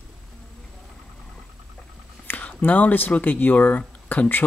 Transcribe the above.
Now let's look at your control.